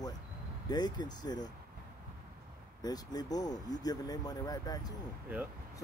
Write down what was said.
What they consider basically bull. You giving their money right back to them. Yep.